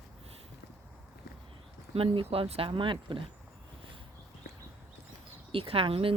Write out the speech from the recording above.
มันมีความสามารถพุ้นน่ะ อีกข้างหนึ่ง